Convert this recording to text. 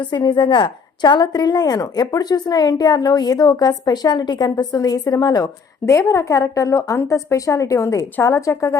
చూసి నిజంగా చాలా థ్రిల్ అయ్యాను. ఎప్పుడు చూసినా ఎన్టీఆర్లో ఏదో ఒక స్పెషాలిటీ కనిపిస్తుంది. ఈ సినిమాలో దేవర క్యారెక్టర్లో అంత స్పెషాలిటీ ఉంది. చాలా చక్కగా.